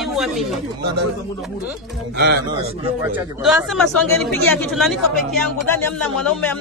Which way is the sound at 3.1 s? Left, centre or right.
Centre.